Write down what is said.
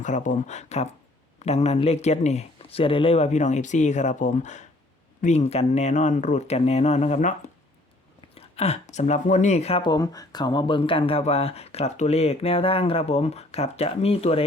ครับผมครับ ดังนั้นเลข7นี่เชื่อได้เลยว่าพี่น้อง FC ครับผม วิ่งกันแน่นอนรูดกันแน่นอนนะครับเนาะ อ่ะสำหรับงวดนี้ครับผมเข้ามาเบิ่งกันครับว่าครับตัวเลขแนวทางครับผมครับจะมีตัวใด